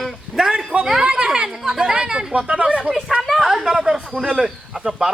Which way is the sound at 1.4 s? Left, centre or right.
Centre.